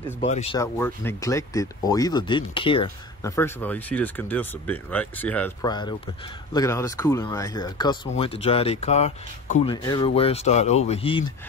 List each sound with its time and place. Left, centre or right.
0.2 s speech: left
0.6 s speech: centre